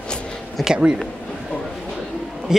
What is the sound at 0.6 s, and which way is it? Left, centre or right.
Speech, centre.